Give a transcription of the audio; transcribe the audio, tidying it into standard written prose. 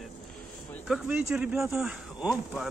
Как видите, ребята, он.